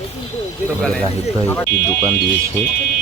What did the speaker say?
আমাদের রাহিদ ভাই একটি দোকান দিয়েছে।